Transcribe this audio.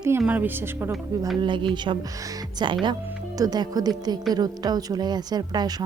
আমার বিশ্বাস করো খুবই ভালো লাগে এইসব জায়গা। তো দেখো দেখতে দেখতে রোদটাও চলে গেছে আর প্রায়।